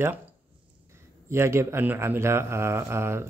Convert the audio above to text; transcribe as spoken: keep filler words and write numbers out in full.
يجب أن نعاملها.